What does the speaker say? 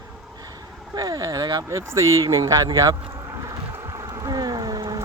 แม่นะครับ FC อีกหนึ่งคันครับ